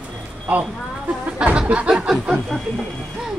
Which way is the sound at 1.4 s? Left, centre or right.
Centre.